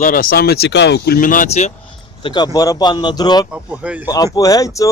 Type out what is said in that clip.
Зараз саме цікаве кульмінація. Така барабанна дроб. Апогей. Апогей цього.